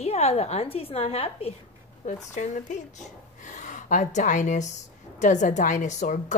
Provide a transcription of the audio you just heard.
Yeah, the auntie's not happy. Let's turn the page. Does a dinosaur